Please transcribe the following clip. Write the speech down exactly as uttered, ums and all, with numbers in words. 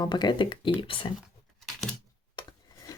Пакетик і все.